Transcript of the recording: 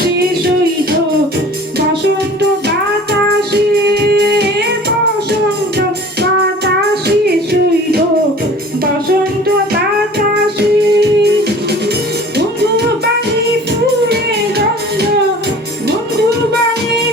Soil বসন্ত বাতাসে, বসন্ত বাতাসে soil বসন্ত বাতাসে। বন্ধু বাড়ি ফুলে গন্ধ, বন্ধু বাড়ি।